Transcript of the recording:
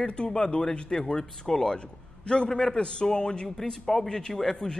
Perturbadora de terror psicológico. Jogo em primeira pessoa, onde o principal objetivo é fugir.